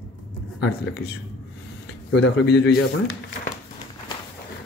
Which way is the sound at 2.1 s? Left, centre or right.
Left.